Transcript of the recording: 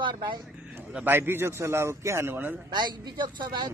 भाइ। ल भाइ बिजोग छ, ल अब के खानु भन त? भाइ बिजोग छ भाइ।